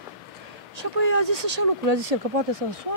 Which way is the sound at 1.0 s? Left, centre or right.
Right.